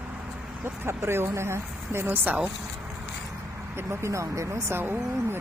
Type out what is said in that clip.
รถขับเร็วนะคะไดโนเสาร์ เห็นบ่พี่น้องไดโนเสาร์โอ้มืด